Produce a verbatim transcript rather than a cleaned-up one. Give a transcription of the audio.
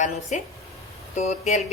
છે. તો તેલ.